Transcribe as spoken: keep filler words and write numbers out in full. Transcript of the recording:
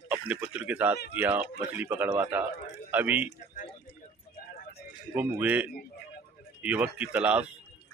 अपने पुत्र के साथ यहाँ मछली पकड़ रहा था। अभी गुम हुए युवक की तलाश।